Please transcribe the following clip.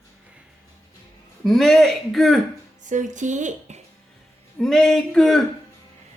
Negu. ซูชิ Negu.